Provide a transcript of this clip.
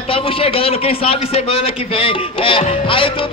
Tamo chegando, quem sabe semana que vem. É, aí tudo.